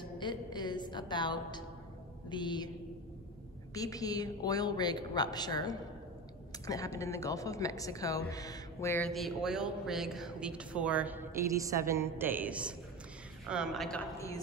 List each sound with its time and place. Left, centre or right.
0.2 s a woman's voice: centre
3.7 s a woman's voice: centre